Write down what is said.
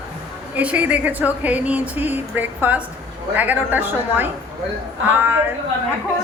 এসেই দেখেছো খেয়ে নিয়েছি ব্রেকফাস্ট 11টার সময়। আর এখন।